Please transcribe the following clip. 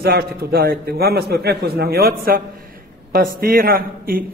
Zaštitu dajete. U vama smo prepoznali oca, pastira i